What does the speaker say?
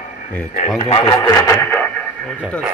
예, 방송 테스트입니다. 일단.